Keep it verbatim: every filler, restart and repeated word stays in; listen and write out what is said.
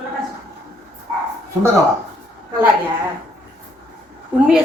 சுண்டக்காவா? நல்லா இல்லையா? உண்மையை.